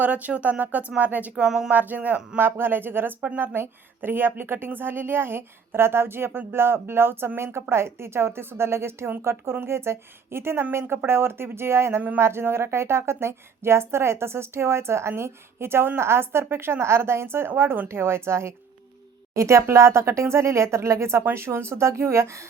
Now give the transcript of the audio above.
परत शिवताना कच मारण्याची किंवा मग मार्जिन माप घालायची गरज पडणार नाही. तर ही आपली कटिंग झालेली आहे. तर आता जी आपण ब्लाऊजचा मेन कपडा आहे तिच्यावरती सुद्धा लगेच ठेवून कट करून घ्यायचं आहे. इथे ना मेन कपड्यावरती जे आहे ना मी मार्जिन वगैरे काही टाकत नाही, जे अस्तर आहे तसंच ठेवायचं आणि हिच्याहून अस्तरपेक्षा ना अर्धा इंच वाढवून ठेवायचं आहे. इथे आपलं आता कटिंग झालेली आहे, तर लगेच आपण शिवूनसुद्धा घेऊया.